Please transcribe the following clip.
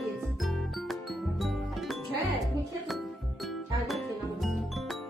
হ্যাঁ, তুমি খেয়েছো? একবার খেয়ে নাও।